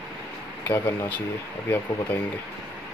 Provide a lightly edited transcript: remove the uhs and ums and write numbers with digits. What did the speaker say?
क्या करना चाहिए, अभी आपको बताएंगे।